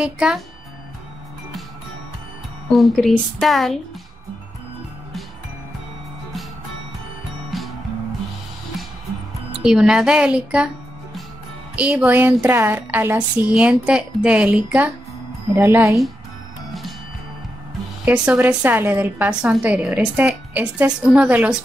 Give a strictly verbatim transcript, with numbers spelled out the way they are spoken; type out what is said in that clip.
Un cristal y una délica, y voy a entrar a la siguiente délica, mírala ahí, que sobresale del paso anterior. Este, este es uno de los